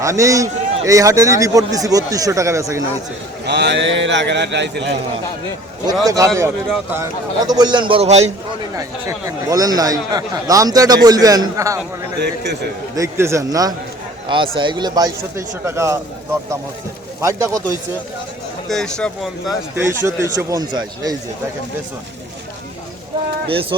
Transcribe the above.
আমি এই হাটেরই রিপোর্ট দিছি, 3200 টাকা বেচা কিনা হয়েছে। প্রত্যেক হাটে। কত বললেন বড় ভাই? বলেন নাই। দাম তো এটা বলবেন, দেখতেছেন না? আচ্ছা, এগুলো 2200 2300 টাকা দরদাম হচ্ছে। ভাইটা কত হয়েছে? 2350। 2300 2350। এই যে দেখেন বেসন বেসন।